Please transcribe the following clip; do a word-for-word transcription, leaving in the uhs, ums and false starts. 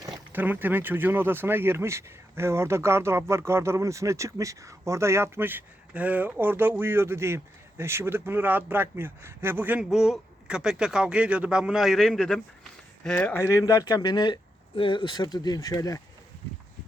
Tırmık demin çocuğun odasına girmiş. E, orada gardırop var. Gardırobun üstüne çıkmış. Orada yatmış. E, orada uyuyordu diyeyim. E, Şıbıdık bunu rahat bırakmıyor. Ve bugün bu köpekle kavga ediyordu. Ben bunu ayırayım dedim. E, ayırayım derken beni e, ısırdı diyeyim şöyle.